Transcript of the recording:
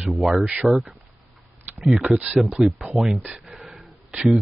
Wireshark, you could simply point to